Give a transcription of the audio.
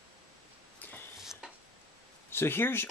So here's